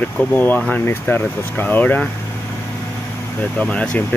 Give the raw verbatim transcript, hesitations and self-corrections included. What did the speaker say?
Cómo bajan esta retroexcavadora. De todas maneras siempre.